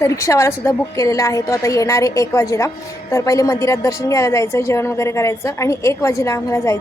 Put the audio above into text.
तर रिक्षावालासुद्धा बुक केलेला आहे, तो आता येणार आहे 1 वाजेला. तर पहिले मंदिरात दर्शन घ्यायला जायचं, जेवण वगैरे करायचं आणि 1 वाजेला आम्हाला जायचं.